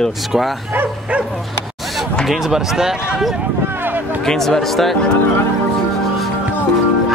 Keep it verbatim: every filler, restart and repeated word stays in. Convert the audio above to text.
Squad. Game's about to start. Game's about to start.